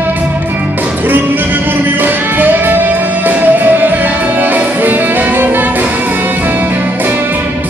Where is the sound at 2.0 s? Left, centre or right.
Right.